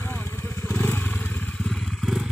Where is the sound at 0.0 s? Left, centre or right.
Left.